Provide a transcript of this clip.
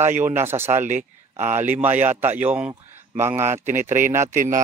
Tayo na sasali. Lima yata yung mga tinitrain natin na.